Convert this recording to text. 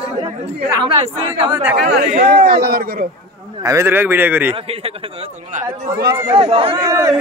আমি তোর ভিডিও করি।